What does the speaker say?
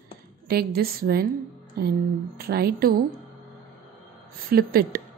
Take this one and try to flip it.